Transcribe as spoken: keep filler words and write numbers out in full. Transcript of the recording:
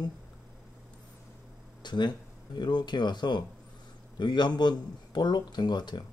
드네. 이렇게 와서 여기가 한번 볼록 된 것 같아요.